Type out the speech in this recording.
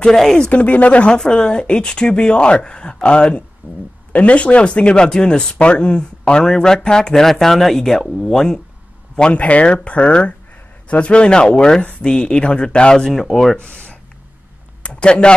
Today is going to be another hunt for the H2BR. Initially, I was thinking about doing the Spartan Armory Rec Pack. Then I found out you get one pair per, so that's really not worth the 800,000 or $10.